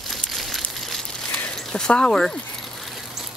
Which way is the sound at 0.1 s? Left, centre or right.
Centre.